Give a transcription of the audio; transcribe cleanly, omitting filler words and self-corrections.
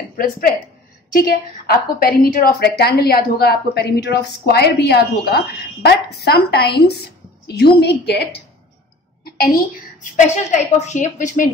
Plus breadth. ठीक है, आपको perimeter of rectangle याद होगा, आपको perimeter of square भी याद होगा, but sometimes you may get any special type of shape which may